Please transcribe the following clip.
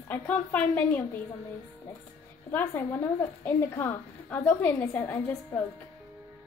I can't find many of these on this list. But last time when I was in the car, I was opening this and I just broke.